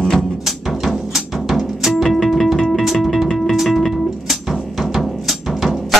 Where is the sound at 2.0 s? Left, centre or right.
Centre.